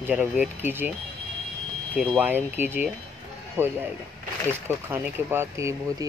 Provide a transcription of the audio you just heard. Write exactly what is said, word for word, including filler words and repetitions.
ज़रा वेट कीजिए, फिर व्यायाम कीजिए, हो जाएगा। इसको खाने के बाद ये बहुत ही।